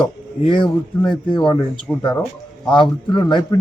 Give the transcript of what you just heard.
ఏ వృత్తినైతే వాళ్ళు ఎంచుకుంటారో ఆ వృత్తిలో నైపుణ్యం.